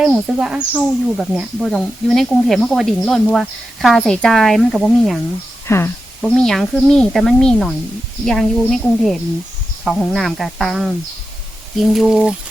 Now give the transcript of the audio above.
รู้สึกว่าอ่ะเฮาอยู่แบบเนี้ยบ่ต้องอยู่ในกรุงเทพเฮาก็บ่ดิ้นรนเพราะว่าค่าใช้จ่ายมันก็บ่มีหยัง ค่ะ บ่มีหยังคือมีแต่มันมีหน่อยอย่างอยู่ในกรุงเทพนี่เข้าห้องน้ำก็ตัง กินอยู่